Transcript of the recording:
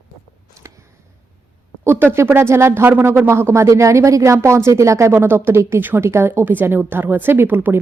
উত্তর ত্রিপুরা জেলার ধর্মনগর মহকুমাধীন রানীবাড়ি গ্রাম পঞ্চায়েত এলাকায় বন দপ্তরের একটি ঝটিকা অভিযানে উদ্ধার হয়েছে বিপুল পরিমাণ।